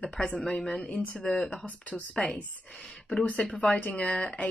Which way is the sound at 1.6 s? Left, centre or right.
Left.